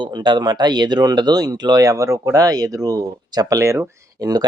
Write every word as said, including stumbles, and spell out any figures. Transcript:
ఉంటుందన్నమాట. ఎదురు ఉండదు, ఇంట్లో ఎవరు కూడా ఎదురు చెప్పలేరు. ఎందుకంటే.